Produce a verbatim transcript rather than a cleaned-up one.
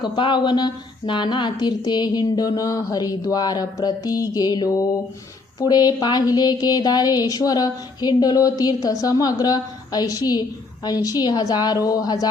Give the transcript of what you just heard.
पावन नाना तीर्थे हिंडून हरिद्वार प्रती गेलो. पुढे पाहिले केदारेश्वर हिंडलो तीर्थ समग्र ऐंशी ऐंशी हजारो हजार.